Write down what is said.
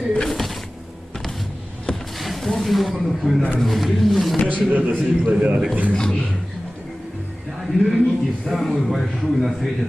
Опытов кулинарного гения. Ще йде до світла Ярик. Нырните в самую большую на свете.